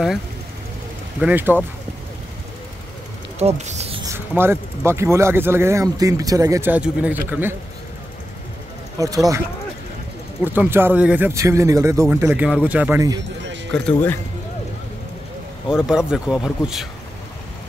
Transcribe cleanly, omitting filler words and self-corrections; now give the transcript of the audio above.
है गणेश टॉप। तो अब हमारे बाकी बोले आगे चले गए हैं, हम तीन पीछे रह गए चाय चू पीने के चक्कर में। और थोड़ा उठते हम 4 बजे गए थे, अब 6 बजे निकल रहे, 2 घंटे लग गए हमारे को चाय पानी करते हुए। और बर्फ़ देखो अब हर कुछ।